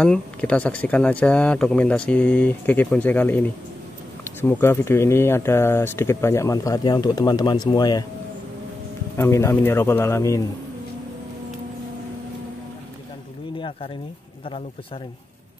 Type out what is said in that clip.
Kita saksikan aja dokumentasi Keke Bonsai kali ini. Semoga video ini ada sedikit banyak manfaatnya untuk teman-teman semua ya. Amin amin ya robbal alamin. Dulu ini akar ini terlalu besar ini.